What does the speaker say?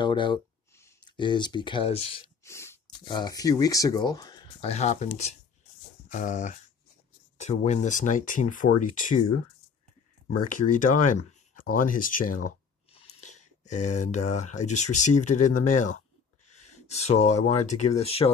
Shout out is because a few weeks ago I happened to win this 1942 Mercury dime on his channel, and I just received it in the mail. So I wanted to give this shout